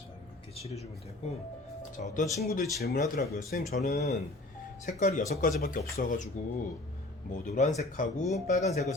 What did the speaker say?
자, 이렇게 칠해주면 되고, 자, 어떤 친구들이 질문하더라고요. 선생님, 저는 색깔이 6가지밖에 없어가지고 뭐 노란색하고 빨간색을